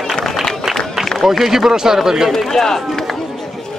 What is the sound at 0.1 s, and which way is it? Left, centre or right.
Run, centre.